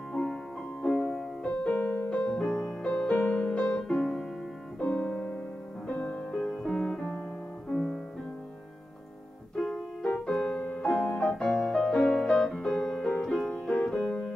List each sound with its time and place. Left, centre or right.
0.1 s music: centre
1.4 s music: centre
1.7 s music: left
2.0 s music: centre
4.7 s piano: centre
5.9 s music: left; by 8.0 s centre
9.6 s music: centre